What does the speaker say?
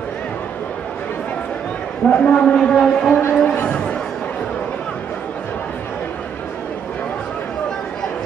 Right now, my owners.